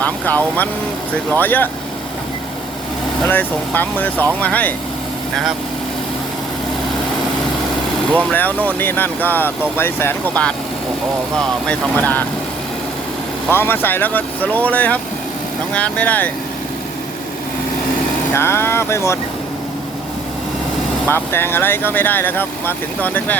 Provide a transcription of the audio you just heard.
ปั๊มเก่ามันสึกหรอเยอะ ก็เลยส่งปั๊มมือสองมาให้นะครับ รวมแล้วโน่นนี่นั่นก็ตกไปแสนกว่าบาท โอ้โห ก็ไม่ธรรมดา พอมาใส่แล้วก็สโลว์เลยครับทำงานไม่ได้ ช้าไปหมด ปรับแต่งอะไรก็ไม่ได้แล้วครับ มาถึงตอนแรกๆ